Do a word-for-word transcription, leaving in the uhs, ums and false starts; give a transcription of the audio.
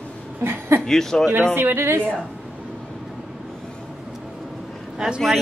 You saw it, You wanna see what it is? Yeah. That's why.